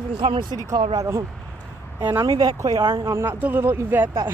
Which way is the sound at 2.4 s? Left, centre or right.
Right.